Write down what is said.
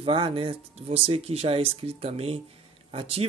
né? Você que já é inscrito também, ativa.